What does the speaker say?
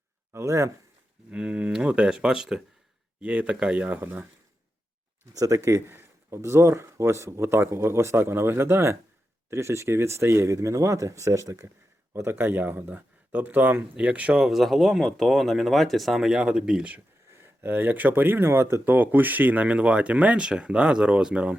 Але, ну, теж, бачите, є і така ягода. Це такий обзор. Ось так вона виглядає. Трішечки відстає від мінвати, все ж таки. Отака ягода. Тобто, якщо взагалом, то на мінваті саме ягоди більше. Якщо порівнювати, то кущі на мінваті менше, да, за розміром.